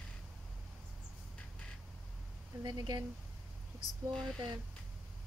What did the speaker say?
And then again, explore the